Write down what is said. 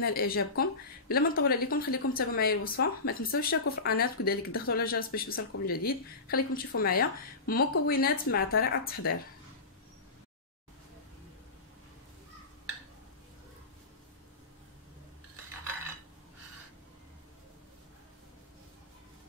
إعجابكم. بلا ما نطول عليكم خليكم تتابعوا معايا الوصفة، ما تنساوش تشاركوا في القناة وكذلك تضغطوا على الجرس باش يوصلكم الجديد. خليكم تشوفوا معايا مكونات مع طريقه التحضير.